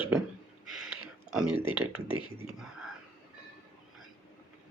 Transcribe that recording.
আসবে। আমি যদি এটা একটু দেখিয়ে দিই।